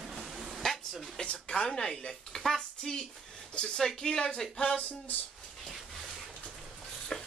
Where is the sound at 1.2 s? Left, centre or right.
Left.